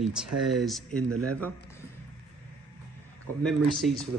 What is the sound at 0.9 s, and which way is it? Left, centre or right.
Speech, right.